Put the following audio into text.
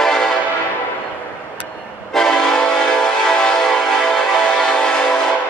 (no speech)